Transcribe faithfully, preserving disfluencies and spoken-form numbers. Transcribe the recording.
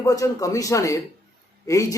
নির্বাচন কমিশনের এই যে।